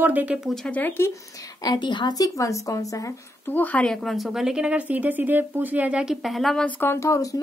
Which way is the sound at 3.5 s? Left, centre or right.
Left.